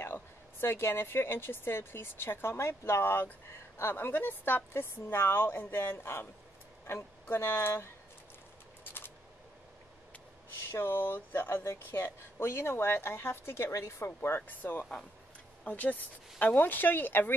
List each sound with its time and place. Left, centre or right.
0.0 s speech: left
10.7 s speech: left
13.7 s speech: left